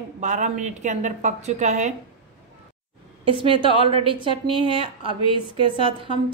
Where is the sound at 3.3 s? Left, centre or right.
Centre.